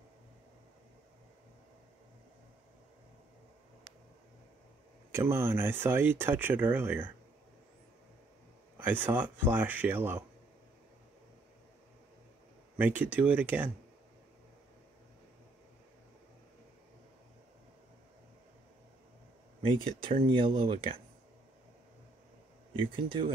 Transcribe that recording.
Come on, I saw you touch it earlier. I saw it flash yellow. Make it do it again. Make it turn yellow again. You can do it.